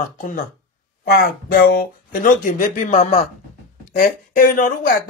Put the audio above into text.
Kuna. Wa gbe o, Enogie baby mama. Emwi ne ọ rre uwa egbe